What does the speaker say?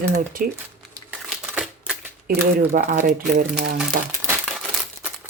220 രൂപ ആ റേറ്റിൽ വരുന്നതാണ് കേട്ടോ.